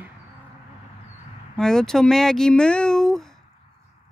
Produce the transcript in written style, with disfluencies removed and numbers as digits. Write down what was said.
My little Maggie Moo.